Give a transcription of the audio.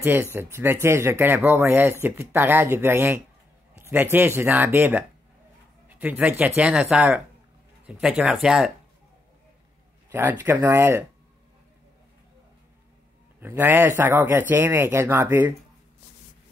Le petit Baptiste, je le connais pas, moi, il n'y a plus de parade, il n'y a plus rien. Le petit Baptiste, c'est dans la Bible. C'est une fête chrétienne, la sœur. C'est une fête commerciale. C'est rendu comme Noël. Noël, c'est encore chrétien, mais quasiment plus.